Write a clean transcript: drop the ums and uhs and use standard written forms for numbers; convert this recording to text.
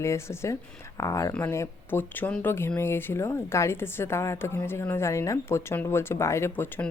এসেছে। আর মানে প্রচণ্ড ঘেমে গেছিলো, গাড়িতে এসেছে তাও এত ঘেমেছে কেন জানি না, প্রচণ্ড বলছে বাইরে প্রচণ্ড।